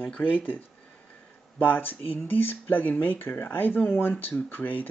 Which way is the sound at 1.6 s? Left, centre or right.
Left.